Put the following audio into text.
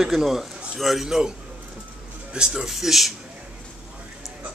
Chicken on. You already know. It's the official.